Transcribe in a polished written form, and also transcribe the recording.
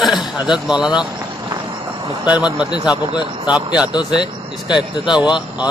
हज़रत मौलाना मुख्तार अहमद मदनी साहब के हाथों से इसका इफ्तिताह हुआ। और।